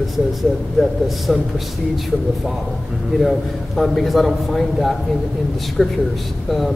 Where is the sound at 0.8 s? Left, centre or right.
Centre.